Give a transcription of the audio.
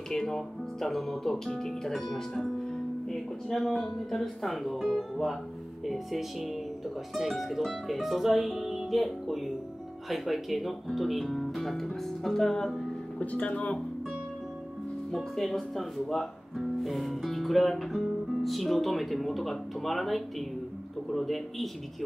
系のスタンドの音を聞いていただきました。こちらのメタルスタンドは、製芯とかしてないんですけど、素材でこういうハイファイ系の音になってます。またこちらの木製のスタンドは、いくら振動を止めても音が止まらないっていうところでいい響きを。